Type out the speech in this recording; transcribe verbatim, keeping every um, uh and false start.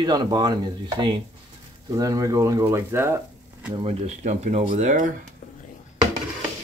On the bottom, as you've seen. So then we're going to go like that. Then we're just jumping over there.